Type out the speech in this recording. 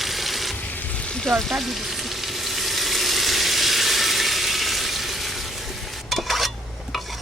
জলটা দিয়ে দিচ্ছি।